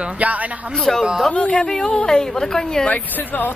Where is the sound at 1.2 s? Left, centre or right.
Left.